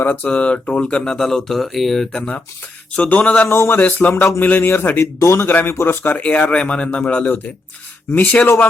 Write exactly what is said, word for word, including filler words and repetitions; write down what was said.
बराच ट्रोल करण्यात आलं होतं ए, त्यांना. सो दोन हजार नऊ मध्ये स्लमडॉग मिलेनियरसाठी दोन ग्रॅमी पुरस्कार ए आर रहमान यांना मिळाले होते. Michelle Obama.